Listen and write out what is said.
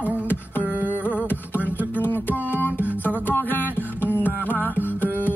When chicken corn, so the mama.